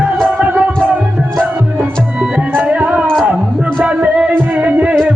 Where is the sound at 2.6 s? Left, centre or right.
Centre.